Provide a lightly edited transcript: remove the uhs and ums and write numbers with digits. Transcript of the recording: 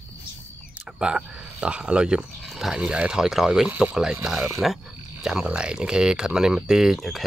បាទតោះឥឡូវយើងថានិយាយថយក្រោយវិញទុកកន្លែងដើមណាចាំកន្លែង។ OK ខិតមកនេះបន្តិច។ OK។